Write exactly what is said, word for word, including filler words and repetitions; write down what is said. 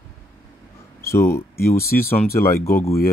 So you will see something like Google here.